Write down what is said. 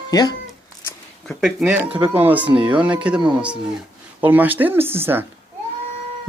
Ye. Köpek ne köpek mamasını yiyor ne kedi mamasını yiyor. Oğlum aç değil misin sen?